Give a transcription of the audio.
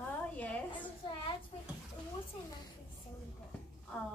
Oh, yes. I'm sorry, it wasn't actually silly book. Oh.